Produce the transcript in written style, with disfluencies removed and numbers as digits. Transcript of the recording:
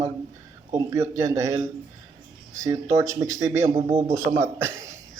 Mag-compute dyan dahil si Torch Mix TV ang bububo sa math.